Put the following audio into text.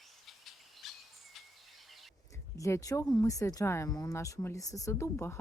Для чого ми саджаємо у нашому лісосаду багато?